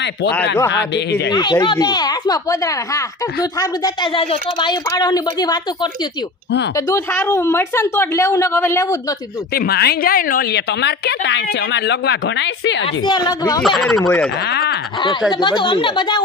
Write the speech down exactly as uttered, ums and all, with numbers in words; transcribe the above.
પોદરા હા, જો હા બેહી જાય. થઈ ગઈ. હાથમાં પોદરા. હા, દૂધ હારું દેતા જાજો તો બાયું પાડોની બધી વાતો કરતી હતી કે દૂધ હારું મળશે ને તો જ લેવું, ન હવે લેવું જ નથી દૂધ. તે માઈ જાય ન લે તો અમાર ક્યાં ટાઈમ છે, અમાર લગવા ઘણાય છે હજી. લગવા બીજી શેરી મોયા જાય. હા, સોસાયટી બદલી. અમને બધા.